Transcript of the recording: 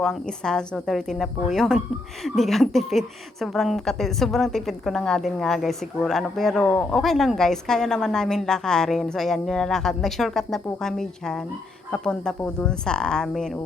Ang isa, so 30 na po yun. Di kang tipid. Sobrang tipid ko na nga din nga guys siguro. Ano, pero okay lang guys, kaya naman namin lakarin. So ayan, nilalakad. Nag-shortcut na po kami dyan. Papunta po dun sa amin.